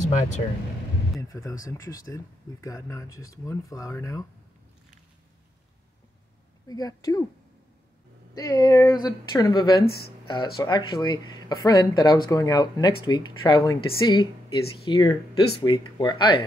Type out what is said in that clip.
It's my turn. And for those interested, we've got not just one flower now. We got two. There's a turn of events. So actually, a friend that I was going out next week traveling to see is here this week where I am.